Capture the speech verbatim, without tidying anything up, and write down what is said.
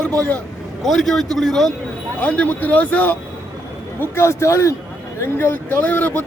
சார்பாக கோரிக்கை வைத்துக் கொள்கிறோம். ஆண்டிமுத்து ராசா, மு க ஸ்டாலின் எங்கள் தலைவரை பற்றி.